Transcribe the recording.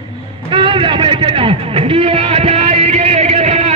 Allah mai kiɗa, giwa ta yi girgiza.